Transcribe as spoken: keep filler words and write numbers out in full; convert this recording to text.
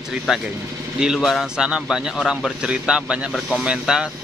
Cerita kayaknya. Di luaran sana banyak orang bercerita, banyak berkomentar.